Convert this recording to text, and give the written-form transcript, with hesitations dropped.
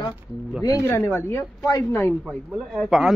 Range रहने वाली है 595, मतलब ऐसी।